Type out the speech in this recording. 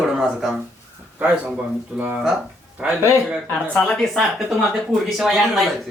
एवढं माझं काम. काय सांगू आम्ही तुला? का? काय ए, अरे चला, ते सारखं तुम्हाला त्या पोरगी शिवाय याड नाही.